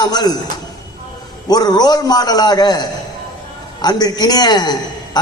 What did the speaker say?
ஒரு ரோல் மாடலாக அன்பிற்கினிய.